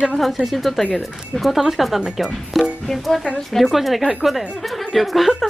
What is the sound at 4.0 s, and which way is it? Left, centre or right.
Speech, centre.